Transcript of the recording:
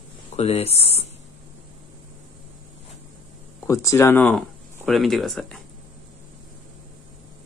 これです。こちらの、これ見てください。